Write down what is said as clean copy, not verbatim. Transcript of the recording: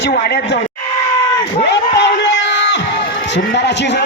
वाड्यात जाऊ. ओ पावल्या! सुंदर अशी.